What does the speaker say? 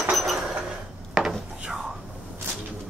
よいしょ。